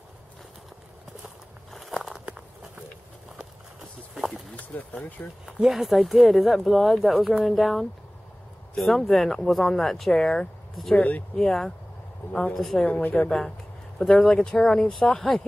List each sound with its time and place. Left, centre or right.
1.7 s a sound: centre
4.1 s a sound: centre
4.6 s speech: left
5.4 s speech: centre
11.0 s speech: left
11.3 s speech: centre
12.2 s speech: left
12.5 s speech: centre
12.8 s a woman's voice: left
13.9 s speech: centre